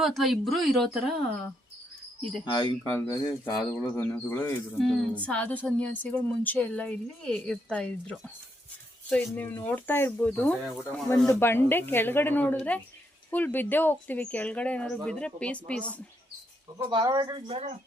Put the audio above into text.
ಅಥವಾ ಇಬ್ರು ಇರೋ ತರ ಇದೆ. ಆಗಿನ ಕಾಲದಲ್ಲಿ ಸಾಧುಗಳು ಸನ್ಯಾಸಿಗಳು ಇದ್ರು. ಸಾಧು ಸನ್ಯಾಸಿಗಳು ಮುಂಚೆ ಎಲ್ಲ ಇಲ್ಲಿ ಇರ್ತಾ ಇದ್ರು. ಸೊ ಇದು ನೀವು ನೋಡ್ತಾ ಇರ್ಬೋದು, ಒಂದು ಬಂಡೆ ಕೆಳಗಡೆ ನೋಡಿದ್ರೆ ಫುಲ್ ಬಿದ್ದೇ ಹೋಗ್ತೀವಿ. ಕೆಳಗಡೆ ಏನಾದ್ರು ಬಿದ್ರೆ ಪೀಸ್ ಪೀಸ್.